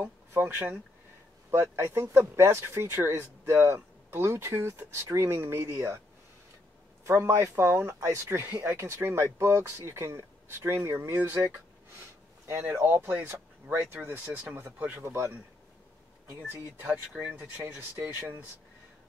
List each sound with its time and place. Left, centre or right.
0.3 s speech: right
7.1 s speech: right; by 15.0 s centre
15.0 s speech: right
17.1 s speech: centre
17.9 s speech: right